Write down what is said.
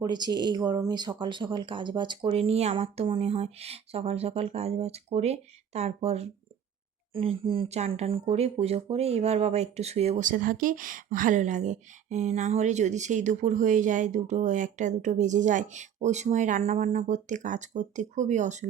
পড়েছে। এই গরমে সকাল সকাল কাজ বাজ করে নিয়ে আমার তো মনে হয় সকাল সকাল কাজ বাজ করে তারপর চান টান করে পুজো করে এবার বাবা একটু শুয়ে বসে থাকি, ভালো লাগে। না হলে যদি সেই দুপুর হয়ে যায়, দুটো একটা দুটো বেজে যায়, ওই সময় রান্নাবান্না করতে কাজ করতে খুবই অসুবিধা।